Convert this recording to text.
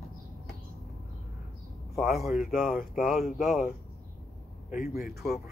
$500, $1,000, and you made 12%.